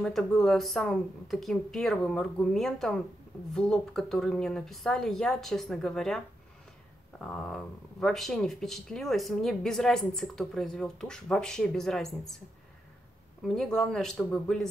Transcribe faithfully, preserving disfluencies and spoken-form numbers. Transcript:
Это было самым таким первым аргументом в лоб, который мне написали. Я, честно говоря, вообще не впечатлилась. Мне без разницы, кто произвел тушь, вообще без разницы. Мне главное, чтобы были